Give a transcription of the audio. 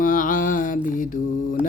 আবিদুনা।